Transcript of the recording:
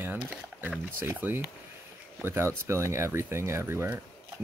And safely, without spilling everything everywhere.